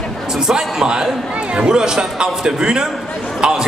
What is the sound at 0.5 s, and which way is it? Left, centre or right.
Speech, centre.